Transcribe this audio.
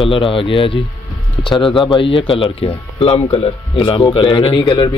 Colour आ गया जी। अच्छा रजा भाई, ये कलर क्या है? Plum colour, इसको बैंगनी कलर भी।